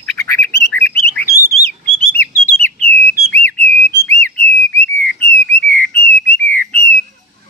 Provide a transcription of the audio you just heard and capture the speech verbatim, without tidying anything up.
(no speech)